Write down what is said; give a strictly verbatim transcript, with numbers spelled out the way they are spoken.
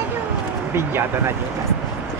Mindjárt bemegyünk.